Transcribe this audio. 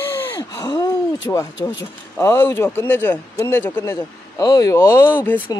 아우, 좋아, 좋아, 좋아. 아우, 좋아. 끝내줘, 끝내줘, 끝내줘. 어우, 어우, 배숙.